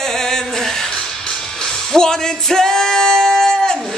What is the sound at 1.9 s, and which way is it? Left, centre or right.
Singing, centre.